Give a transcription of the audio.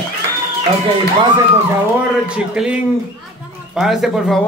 Ok, pase por favor, Chiclín. Pase por favor.